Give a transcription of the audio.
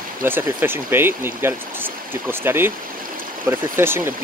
Unless if you're fishing bait and you can get it to go steady. But if you're fishing the